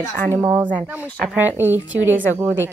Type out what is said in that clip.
Animals, and apparently a few days ago they